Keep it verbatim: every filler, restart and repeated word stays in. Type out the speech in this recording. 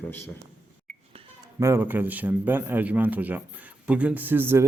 Arkadaşlar. Merhaba kardeşlerim, ben Ercüment Hoca. Bugün sizlere